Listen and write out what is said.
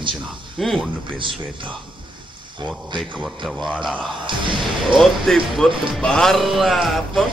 பொண்ணு பேர் ஸ்வேதா. ஒத்தைக்கு ஒத்த வாடா. ஒத்தை பொத்து பாரா.